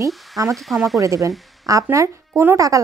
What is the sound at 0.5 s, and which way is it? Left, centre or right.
Speech, centre.